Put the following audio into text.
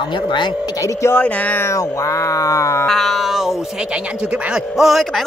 Nha các bạn, chạy đi chơi nào. Wow, xe chạy nhanh chưa các bạn ơi. Ôi các bạn.